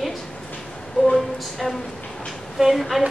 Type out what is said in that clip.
Und wenn eine